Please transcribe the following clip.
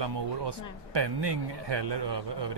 Glamour och spänning heller över.